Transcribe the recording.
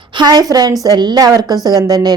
Hi friends, എല്ലാവർക്കും സുഖം തന്നെ.